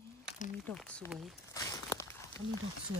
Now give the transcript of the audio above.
อันนี้ดอกสวย อันนี้ดอกสวย